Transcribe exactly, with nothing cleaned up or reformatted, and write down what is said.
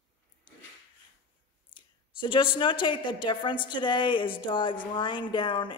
So just notate the difference today is dogs lying down.